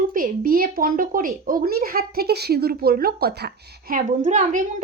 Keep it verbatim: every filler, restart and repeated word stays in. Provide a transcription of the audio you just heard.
রূপে বিয়ে পণ্ড করে অগ্নির হাত থেকে সিঁদুর পড়ল কথা। হ্যাঁ বন্ধুরা, আমরা এমনটা।